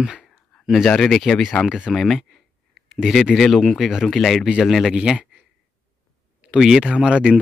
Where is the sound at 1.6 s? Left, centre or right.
Right.